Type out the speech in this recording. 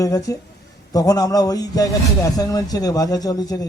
হয়ে গেছে। তখন আমরা ওই জায়গা ছেড়ে, অ্যাসাইনমেন্ট ছেড়ে, ভাজা চলি ছেড়ে।